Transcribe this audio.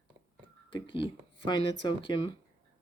Taki fajny całkiem.